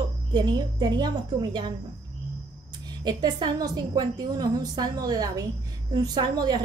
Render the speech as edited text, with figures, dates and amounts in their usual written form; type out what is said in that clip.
Teníamos que humillarnos. Este Salmo 51 es un salmo de David, un salmo de